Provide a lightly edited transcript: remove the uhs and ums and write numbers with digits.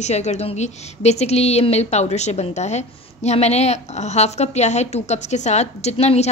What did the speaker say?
Share कर दूँगी। Basically ये मिल्क पाउडर से बनता है। यहाँ मैंने हाफ़ कप लिया है 2 कप्स के साथ। जितना मीठा।